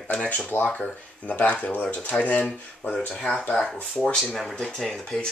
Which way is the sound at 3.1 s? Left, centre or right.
Centre.